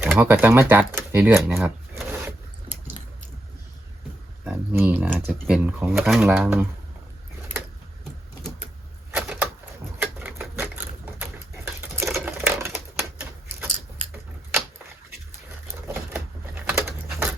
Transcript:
แล้วเราก็จังมาจัดเรื่อยๆนะครับ อันนี้น่าจะเป็นของข้างล่าง